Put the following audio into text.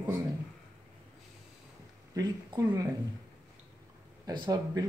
बिल्कुल नहीं, बिल्कुल नहीं, ऐसा।